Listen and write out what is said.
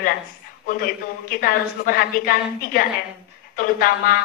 Untuk itu kita harus memperhatikan 3M, terutama.